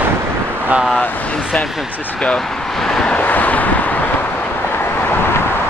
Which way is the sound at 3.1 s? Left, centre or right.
Left.